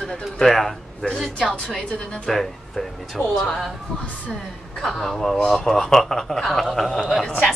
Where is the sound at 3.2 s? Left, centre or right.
Left.